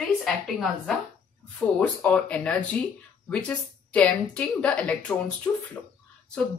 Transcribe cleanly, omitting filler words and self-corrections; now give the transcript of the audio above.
Is acting as a force or energy which is tempting the electrons to flow. So